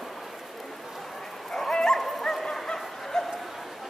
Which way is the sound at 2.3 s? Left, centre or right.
Centre.